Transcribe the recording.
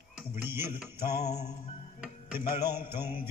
Oubliez le temps des malentendus.